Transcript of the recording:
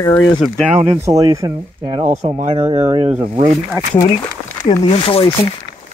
Areas of down insulation and also minor areas of rodent activity in the insulation.